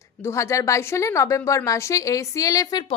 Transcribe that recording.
2022 সালের নভেম্বর মাসে এই সিএলএফ এর।